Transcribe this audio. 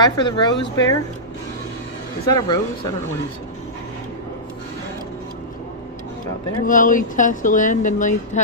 For the rose bear? Is that a rose? I don't know what he's about there. Well, we tassel end and lay.